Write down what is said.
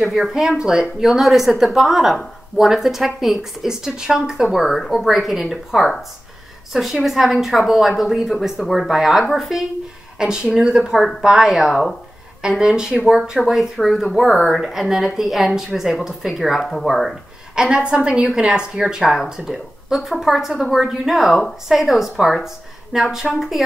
Of your pamphlet, you'll notice at the bottom, one of the techniques is to chunk the word or break it into parts. So she was having trouble, I believe it was the word biography, and she knew the part bio, and then she worked her way through the word, and then at the end she was able to figure out the word. And that's something you can ask your child to do. Look for parts of the word you know, say those parts. Now chunk the